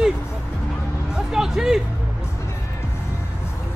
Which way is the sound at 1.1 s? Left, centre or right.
Centre.